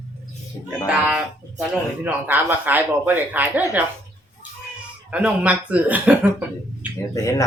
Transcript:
กระตาตาน้องนี่พี่น้องถามว่าขายบอกว่าได้ขายเด้อจ้ะ ตาน้องมักซื้อ เห็นแต่เห็น